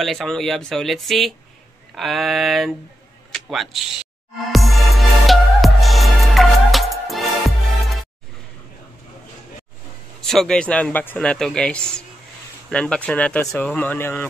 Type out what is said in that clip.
Balay sa akong uyab. So let's see and watch. So guys, na-unbox na nato guys. Na-unbox na nato. So mao ni ang